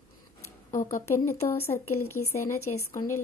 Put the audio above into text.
ఒక పెన్నుతో సర్కిల్ గీసైనా చేసుకోండి.